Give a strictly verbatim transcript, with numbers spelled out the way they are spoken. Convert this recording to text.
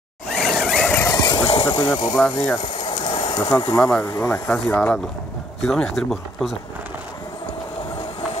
Trošku sa tu ideme poblázniť a zase nám tu mama, ona kazí náladu. Si do mňa drbol, pozor.